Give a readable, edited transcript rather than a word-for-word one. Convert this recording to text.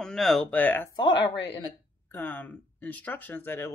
No, but I thought I read in the instructions that it